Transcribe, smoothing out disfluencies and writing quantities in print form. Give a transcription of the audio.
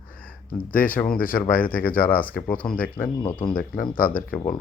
দেশ এবং দেশের বাইরে থেকে যারা আজকে প্রথম দেখলেন, নতুন দেখলেন, তাদেরকে বলব।